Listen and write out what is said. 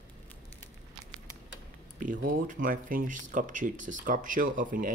Behold my finished sculpture. It's a sculpture of an